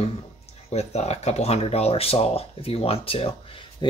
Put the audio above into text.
with a couple $100 saw if you want to.